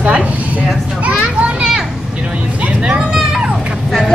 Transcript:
Done? You know what you see in there?